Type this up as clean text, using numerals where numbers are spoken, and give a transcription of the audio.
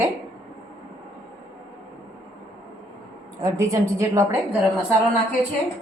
અડધી ચમચી જેટલો આપણે ગરમ મસાલો નાખ્યો છે.